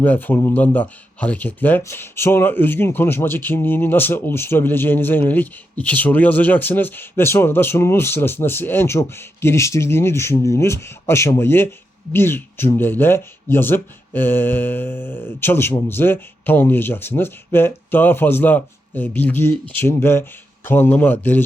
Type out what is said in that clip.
Formundan da hareketle. Sonra özgün konuşmacı kimliğini nasıl oluşturabileceğinize yönelik iki soru yazacaksınız ve sonra da sunumunuz sırasında sizi en çok geliştirdiğini düşündüğünüz aşamayı bir cümleyle yazıp çalışmamızı tamamlayacaksınız ve daha fazla bilgi için ve puanlama derece.